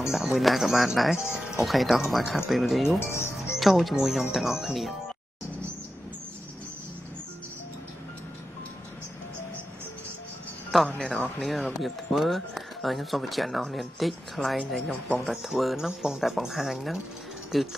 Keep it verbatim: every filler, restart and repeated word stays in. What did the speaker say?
ដាក់មួយណាក៏បានដែរ។ OK តោះកុំឲ្យខាតពេលវេលាយូរ ចូលជាមួយខ្ញុំទាំងអស់គ្នា។ តោះអ្នកទាំងអស់គ្នា របៀបធ្វើខ្ញុំសូមបញ្ជាក់អ្នកនរគ្នាបន្តិច ខ្លែងដែលខ្ញុំកំពុងតែធ្វើហ្នឹង កំពុងតែបង្ហាញហ្នឹងគឺ